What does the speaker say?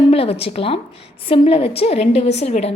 சிம்மில் வச்சுக்கலாம். சிம்மில் வச்சு 2 விசில் விடணும்.